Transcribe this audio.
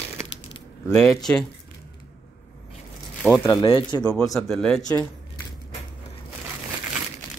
Leche. Otra leche, dos bolsas de leche.